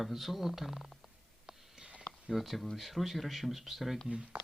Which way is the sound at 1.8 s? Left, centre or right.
Right.